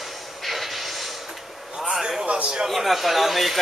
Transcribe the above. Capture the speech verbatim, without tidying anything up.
今からアメリカ。